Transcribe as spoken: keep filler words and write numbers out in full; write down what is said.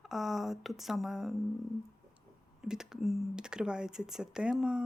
А тут саме відкривається ця тема.